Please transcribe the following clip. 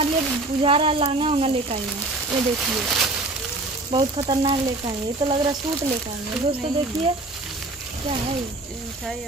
लिए बुझा रहा है लहंगा वहंगा लेकर आई है। ये देखिए बहुत खतरनाक लेकर आई है, ये तो लग रहा है सूट लेकर आई है। दोस्तों देखिए क्या है ये।